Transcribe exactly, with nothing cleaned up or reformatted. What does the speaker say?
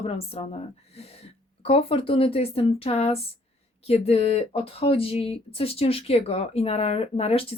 Dobrą stronę. Koło fortuny to jest ten czas, kiedy odchodzi coś ciężkiego i nareszcie.